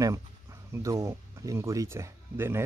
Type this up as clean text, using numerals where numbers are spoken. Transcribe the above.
Punem două lingurițe de net.